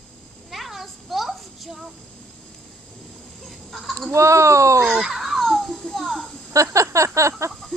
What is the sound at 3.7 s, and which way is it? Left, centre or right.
Chicken, centre.